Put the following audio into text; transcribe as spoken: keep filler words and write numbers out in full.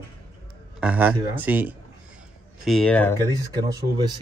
Ajá, Sí, ¿verdad? Sí. Sí, era. Porque dices que no subes.